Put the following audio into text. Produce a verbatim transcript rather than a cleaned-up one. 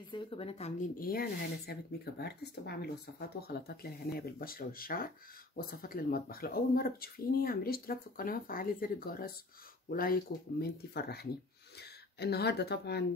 ازيكم يا بنات، عاملين إيه؟ أنا هاله ثابت makeup artist، وبعمل وصفات وخلطات للعنايه بالبشره والشعر، وصفات للمطبخ. لو أول مرة بتشوفيني اعملي اشتراك في القناة وفعلي زر الجرس و like و comment يفرحني. النهارده طبعا.